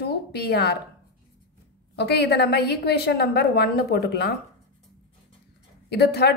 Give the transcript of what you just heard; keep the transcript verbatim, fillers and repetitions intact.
Two PR. Okay, இதை நம்ம equation number ஒன்னு போட்டுக்கலாம். இது தேர்ட்.